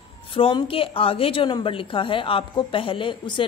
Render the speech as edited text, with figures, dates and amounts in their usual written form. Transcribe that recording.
From के आगे जो नंबर लिखा है आपको पहले उसे।